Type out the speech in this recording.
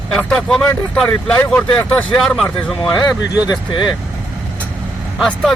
একটা কমেন্ট, একটা রিপ্লাই করতে, একটা শেয়ার মারতে সময়, হ্যাঁ, ভিডিও দেখতে আস্তা।